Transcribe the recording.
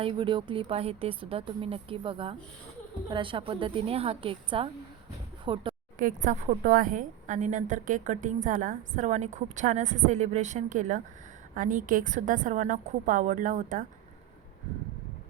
काही video clip आहे, ते सुद्धा तुम्ही नक्की बघा. तर अशा पद्धतीने हा केकचा फोटो आहे आणि नंतर केक कटिंग झाला. सर्वांनी खूप छान असं सेलिब्रेशन केलं आणि केकसुद्धा सर्वांना खूप आवडला होता.